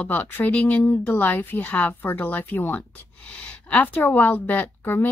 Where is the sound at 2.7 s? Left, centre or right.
Centre.